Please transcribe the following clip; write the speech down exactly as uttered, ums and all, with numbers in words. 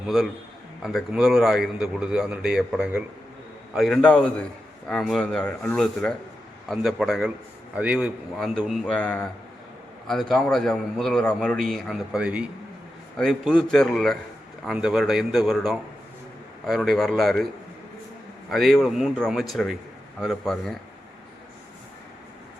முதல் அந்த முதல்வராக இருந்த பொழுது அதனுடைய படங்கள், அது இரண்டாவது அந்த அலுவலகத்தில் அந்த படங்கள், அதே அந்த உண் அந்த காமராஜர் அவங்க முதல்வராக மறுபடியும் அந்த பதவி, அதே பொது தேர்தலில் அந்த வருடம் எந்த வருடம் அதனுடைய வரலாறு, அதே போல் மூன்று அமைச்சரவை அதில் பாருங்கள்.